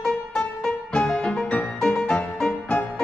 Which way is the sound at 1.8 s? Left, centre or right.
Centre.